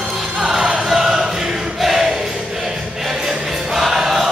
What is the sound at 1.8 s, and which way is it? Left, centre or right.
Music, centre.